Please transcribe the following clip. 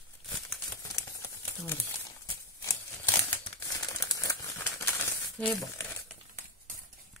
Attendez. C'est bon.